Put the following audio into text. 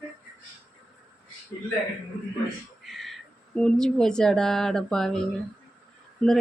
இல்லை. முடிஞ்சு போச்சாடா? அட பாவிங்க. இன்னும்.